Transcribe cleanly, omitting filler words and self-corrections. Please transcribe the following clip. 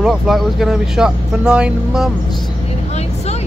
Rockflight was going to be shut for 9 months. In hindsight.